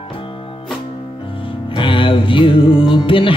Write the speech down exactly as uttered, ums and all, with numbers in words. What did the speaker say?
Have you been